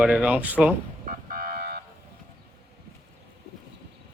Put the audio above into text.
অংশ।